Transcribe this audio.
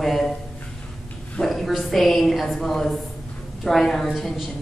With what you were saying as well as drawing our attention.